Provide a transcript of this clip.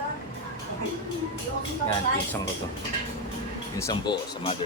Yan, pinsang ko to. Pinsang buo sa Mado.